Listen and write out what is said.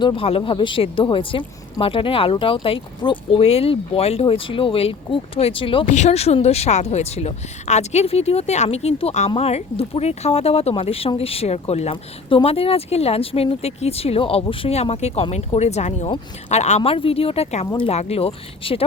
ভালোভাবে সেদ্ধ হয়েছে। মাটনের আলুটাও তাই পুরো ওয়েল বয়েলড হয়েছিল, ওয়েল কুকড হয়েছিল, ভীষণ সুন্দর স্বাদ হয়েছিল। আজকের ভিডিওতে আমি কিন্তু আমার দুপুরের খাওয়া দাওয়া তোমাদের সঙ্গে শেয়ার করলাম। তোমাদের আজকে লাঞ্চ মেনুতে কী ছিল অবশ্যই আমাকে কমেন্ট করে জানিও, আর আমার ভিডিওটা কেমন লাগলো সেটা।